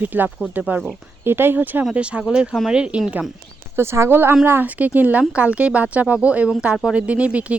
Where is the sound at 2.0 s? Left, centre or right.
Right.